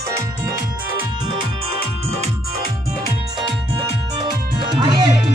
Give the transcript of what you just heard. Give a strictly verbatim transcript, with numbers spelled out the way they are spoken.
आइए।